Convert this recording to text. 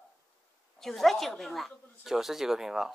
90几个平方。 90几个平方。